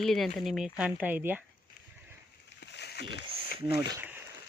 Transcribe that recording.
ಎಲ್ಲಿದೆ ಅಂತ ನಿಮಗೆ ಕಾಣ್ತಾ ಇದೆಯಾ? ಎಸ್, ನೋಡಿ.